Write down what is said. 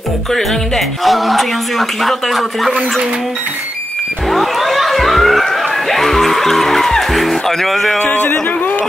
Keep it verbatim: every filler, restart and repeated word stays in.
그럴 예정인데 아, 엄청 현수 형 길 잃었다 해서 데리러 간 중. 안녕하세요. 잘 지내냐고?